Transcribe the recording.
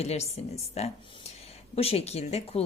Bilirsiniz de. Bu şekilde.